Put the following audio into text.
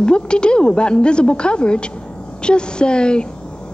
Whoop-de-doo about invisible coverage. Just say,